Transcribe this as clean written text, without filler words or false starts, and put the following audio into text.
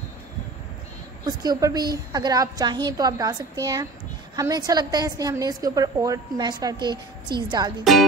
उसके ऊपर भी अगर आप चाहें तो आप डाल सकते हैं, हमें अच्छा लगता है इसलिए हमने उसके ऊपर और मैश करके चीज़ डाल दी।